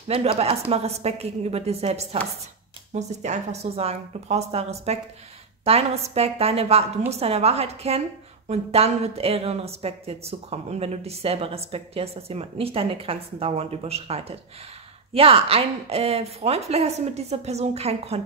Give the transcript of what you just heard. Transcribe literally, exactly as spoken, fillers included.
Wenn du aber erstmal Respekt gegenüber dir selbst hast, muss ich dir einfach so sagen. Du brauchst da Respekt. Dein Respekt, deine Wahr- du musst deine Wahrheit kennen und dann wird Ehre und Respekt dir zukommen. Und wenn du dich selber respektierst, dass jemand nicht deine Grenzen dauernd überschreitet. Ja, ein äh, Freund, vielleicht hast du mit dieser Person keinen Kontakt.